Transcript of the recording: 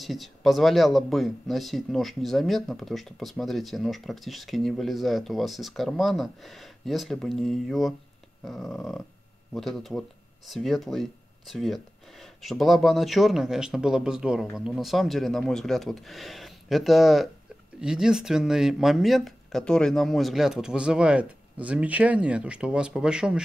Позволяла бы носить нож незаметно, потому что, посмотрите, нож практически не вылезает у вас из кармана, если бы не ее вот этот вот светлый цвет. Что была бы она черная, конечно, было бы здорово, но на самом деле, на мой взгляд, вот это единственный момент, который, на мой взгляд, вот вызывает замечание, то что у вас по большому